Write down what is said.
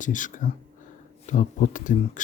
Ścieżka, to pod tym.